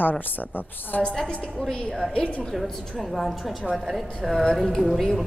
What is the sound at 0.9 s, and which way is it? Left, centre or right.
Speech, left.